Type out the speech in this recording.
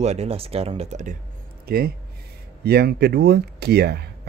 Adalah, sekarang dah tak ada. Okey. Yang kedua, Kia.